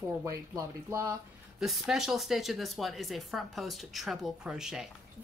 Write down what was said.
4 weight, blah, blah, blah. The special stitch in this one is a front post treble crochet.